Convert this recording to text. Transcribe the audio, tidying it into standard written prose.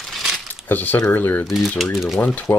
As I said earlier, these are either 1/12